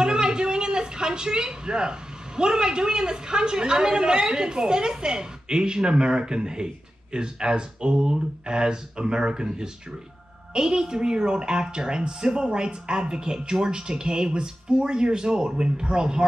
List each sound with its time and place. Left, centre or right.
0.0 s a woman's voice: right